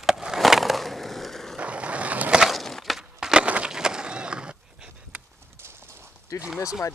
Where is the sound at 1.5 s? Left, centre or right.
Centre.